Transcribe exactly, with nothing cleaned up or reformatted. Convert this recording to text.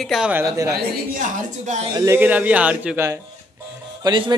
क्या फायदा तेरा? लेकिन ये हार चुका है। लेकिन अब ये हार चुका है। पनिशमेंट।